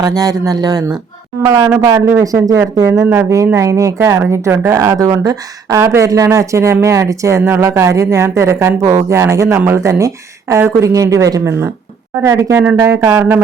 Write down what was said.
പറഞ്ഞായിരുന്നല്ലോ എന്ന്. നമ്മളാണ് പാലിൽ വിഷം ചേർത്തതെന്ന് നവീൻ നയനയൊക്കെ അറിഞ്ഞിട്ടുണ്ട്. അതുകൊണ്ട് ആ പേരിലാണ് അച്ഛനും അമ്മയും അടിച്ചതെന്നുള്ള കാര്യം ഞാൻ തിരക്കാൻ പോവുകയാണെങ്കിൽ നമ്മൾ തന്നെ കുരുങ്ങേണ്ടി വരുമെന്ന്. അവരടിക്കാനുണ്ടായ കാരണം.